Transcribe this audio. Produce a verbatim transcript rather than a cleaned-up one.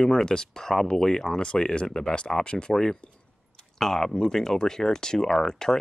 This probably honestly isn't the best option for you. Uh, moving over here to our turret.